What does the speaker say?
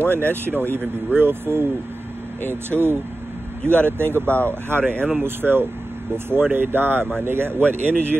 One, that shit don't even be real food. And two, you gotta think about how the animals felt before they died, my nigga. What energy.